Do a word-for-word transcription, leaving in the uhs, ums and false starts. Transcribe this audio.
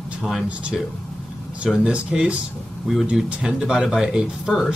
times two. So in this case, we would do ten divided by eight first.